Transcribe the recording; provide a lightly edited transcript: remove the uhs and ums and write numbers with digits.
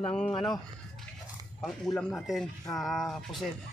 Ng ano, pang ulam natin, pusit.